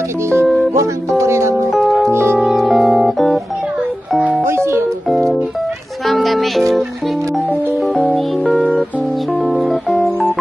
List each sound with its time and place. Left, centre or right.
0.7 s music: right
1.7 s music: centre
4.5 s music: right
5.1 s music: centre
7.8 s music: centre
9.4 s music: centre
9.9 s organ: centre